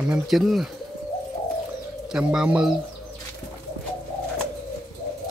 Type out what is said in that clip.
129, 130.